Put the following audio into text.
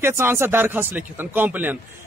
ژٕ اَن سا درخواست لیکھِتھ، کمپلین۔